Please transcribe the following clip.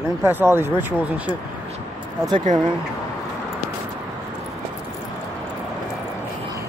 Let me pass all these rituals and shit. I'll take care, man.